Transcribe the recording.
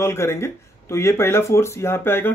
करेंगे तो ये पहला फोर्स यहाँ पे आएगा।